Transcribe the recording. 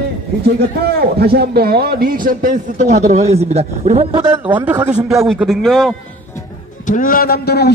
저희가 또 다시 한번 리액션 댄스 또 하도록 하겠습니다. 우리 홍보단 완벽하게 준비하고 있거든요. 전라남도로.